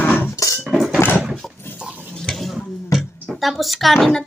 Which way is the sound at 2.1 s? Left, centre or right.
Centre.